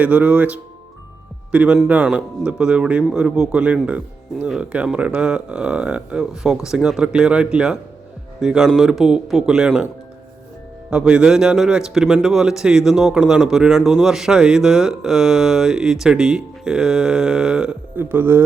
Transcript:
ഇതൊരു എക്സ്പെരിമെന്റാണ്. ഇതിപ്പോൾ ഇതെവിടെയും ഒരു പൂക്കൊലയുണ്ട്. ക്യാമറയുടെ ഫോക്കസിങ് അത്ര ക്ലിയർ ആയിട്ടില്ല. ഈ കാണുന്ന ഒരു പൂക്കുലയാണ്. അപ്പോൾ ഇത് ഞാനൊരു എക്സ്പെരിമെന്റ് പോലെ ചെയ്ത് നോക്കണതാണ്. ഇപ്പോൾ ഒരു 2-3 വർഷമായി ഇത് ഈ ചെടി ഇപ്പോൾ ഇത്.